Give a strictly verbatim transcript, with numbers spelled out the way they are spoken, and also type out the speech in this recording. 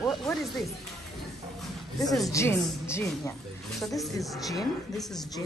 What, what is this? This is gin. Gin, yeah. So this is gin. This is gin.